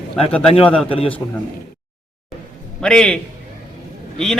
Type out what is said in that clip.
నా యొక్క ధన్యవాదాలు తెలియజేసుకుంటున్నాను. మరి.